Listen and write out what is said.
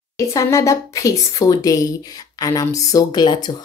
It's another peaceful day, and I'm so glad to